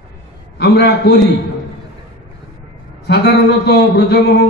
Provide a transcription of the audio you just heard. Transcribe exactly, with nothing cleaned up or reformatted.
আমরা করি। সাধারণত ব্রজমোহন।